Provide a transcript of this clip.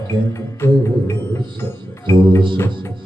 ఎంతో సంతోషం.